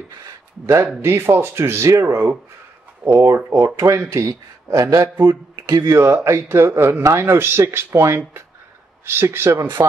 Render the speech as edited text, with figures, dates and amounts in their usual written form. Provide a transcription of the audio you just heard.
That defaults to 0 or 20, and that would give you a 906.675.